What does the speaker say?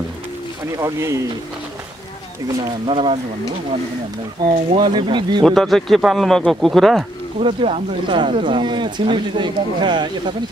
अनि अघि एकजना नरबहादुर भन्नुभयो, उहाँले पनि हामीलाई उहाँले पनि उता चाहिँ के पाल्नु भएको कुखुरा? कुखुरा त्यो हाम्रो छिमेकीको कुखुरा यता पनि।